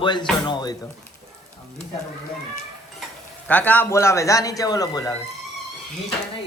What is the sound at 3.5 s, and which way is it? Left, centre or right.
A man's voice, centre.